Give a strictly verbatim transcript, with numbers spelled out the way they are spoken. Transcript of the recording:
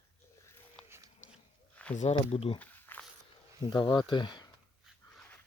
Зараз буду давати.